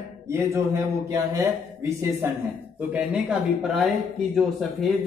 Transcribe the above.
ये जो है वो क्या है? विशेषण है। तो कहने का अभिप्राय कि जो सफेद।